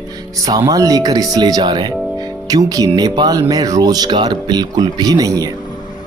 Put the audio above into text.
सामान लेकर इसलिए जा रहे हैं क्योंकि नेपाल में रोजगार बिल्कुल भी नहीं है।